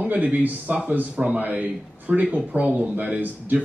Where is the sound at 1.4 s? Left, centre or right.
Right.